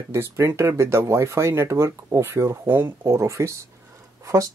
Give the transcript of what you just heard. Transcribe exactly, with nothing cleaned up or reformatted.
This printer with the Wi-Fi network of your home or office. First,